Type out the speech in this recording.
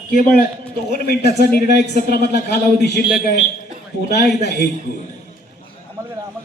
केवळ 2 मिनिटाचा निर्णायक सत्रामधला कालावधी शिल्लक आहे. पुन्हा एकदा एक गुण.